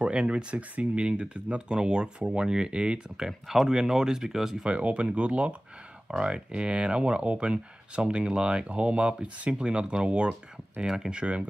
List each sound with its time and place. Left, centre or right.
0.0 s speech: right
3.3 s speech: centre
4.6 s speech: right
6.0 s speech: right
10.9 s speech: centre